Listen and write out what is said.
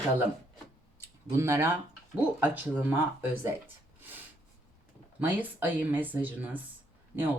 Bakalım. Bunlara, bu açılıma özet. Mayıs ayı mesajınız ne